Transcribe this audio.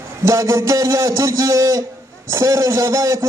Dagirkeriya Tirkiyê ser Rojavayê.